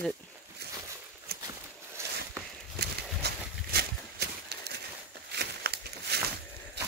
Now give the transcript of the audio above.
It.